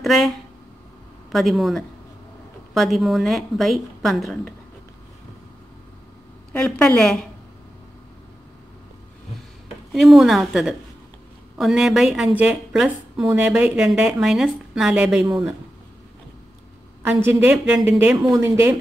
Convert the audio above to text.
എത്ര? 13. 13/12. എളുപ്പല്ലേ? ഇനി മൂന്നാമത്തത് 1/5 പ്ലസ് 3/2 മൈനസ് 4/3. അഞ്ചിന്റെയും രണ്ടിന്റെയും മൂന്നിന്റെയും.